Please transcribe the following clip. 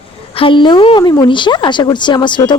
Hello, আমি মনীষা। আশা করছি আমার শ্রোতা।